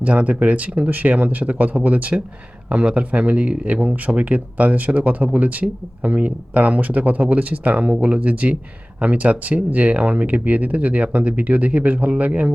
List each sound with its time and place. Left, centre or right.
0.0 s speech: right